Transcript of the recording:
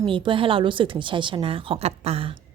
มีเพื่อให้เรารู้สึกถึงชัยชนะของอัตตา